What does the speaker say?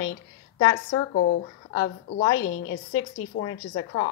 That circle of lighting is 64 inches across.